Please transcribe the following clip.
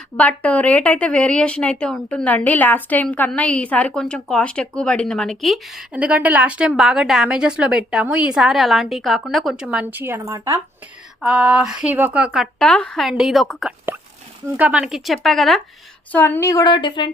But rate అయితే variation అయితే ఉంటుందండి. లాస్ట్ టైం కన్నా ఈసారి కొంచెం కాస్ట్ ఎక్కువ పడింది మనకి. ఎందుకంటే లాస్ట్ టైం బాగా డ్యామేజెస్లో పెట్టాము. ఈసారి అలాంటివి కాకుండా కొంచెం మంచి అనమాట. ఇవి ఒక కట్ట అండ్ ఇది ఒక కట్ట. ఇంకా మనకి చెప్పా కదా, సో అన్నీ కూడా డిఫరెంట్.